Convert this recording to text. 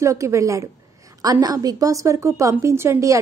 లోకి వెళ్ళాడు. అన్న బిగ్ బాస్ వరకు పంపించండి.